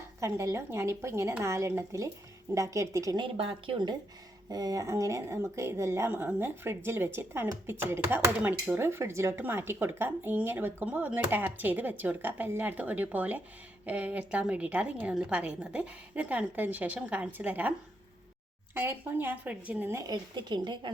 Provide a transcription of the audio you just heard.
കണ്ടല്ലോ, ഞാനിപ്പോൾ ഇങ്ങനെ നാലെണ്ണത്തിൽ ഉണ്ടാക്കിയെടുത്തിട്ടുണ്ട്. ഇനി ബാക്കിയുണ്ട്. അങ്ങനെ നമുക്ക് ഇതെല്ലാം ഒന്ന് ഫ്രിഡ്ജിൽ വെച്ച് തണുപ്പിച്ചെടുക്കാം. 1 മണിക്കൂർ ഫ്രിഡ്ജിലോട്ട് മാറ്റി കൊടുക്കാം. ഇങ്ങനെ വെക്കുമ്പോൾ ഒന്ന് ടാപ്പ് ചെയ്ത് വെച്ച് കൊടുക്കാം. അപ്പോൾ എല്ലായിടത്തും ഒരുപോലെ എത്താൻ വേണ്ടിയിട്ടാണ് ഇങ്ങനെ ഒന്ന് പറയുന്നത്. ഇത് തണുത്തതിന് ശേഷം കാണിച്ചു തരാം. അങ്ങനെ ഇപ്പോൾ ഞാൻ ഫ്രിഡ്ജിൽ നിന്ന് എടുത്തിട്ടുണ്ട്.